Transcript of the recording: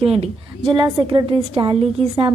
വേണ്ടി ജില്ലാ secretary Stanley കി.